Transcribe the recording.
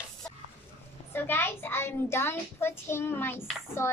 So guys, I'm done putting my soy.